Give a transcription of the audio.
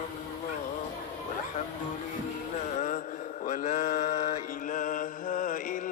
الله والحمد لله ولا إله.